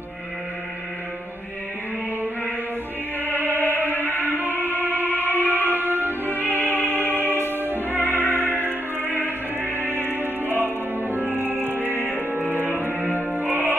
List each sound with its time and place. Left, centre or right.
3.3 s music: right
6.6 s music: left
7.5 s music: right
8.0 s music: left
8.5 s music: right